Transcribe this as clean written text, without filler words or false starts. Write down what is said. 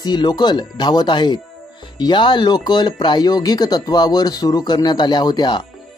Local धावत आहेत. या लोकल प्रायोगिक तत्वावर सुरू करण्यात आल्या होत्या.